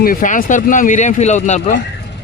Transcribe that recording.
మీ fans తరపున మీరేం feel అవుతున్నారు బ్రో?